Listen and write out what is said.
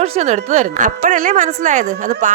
ഒന്ന് എടുത്തു തരുന്നു. അപ്പോഴല്ലേ മനസ്സിലായത് അത്.